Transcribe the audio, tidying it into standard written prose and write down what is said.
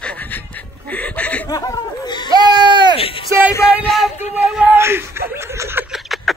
Hey! Say my love to my wife!